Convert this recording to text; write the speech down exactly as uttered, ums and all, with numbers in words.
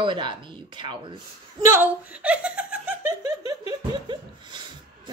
Throw it at me, you coward. No!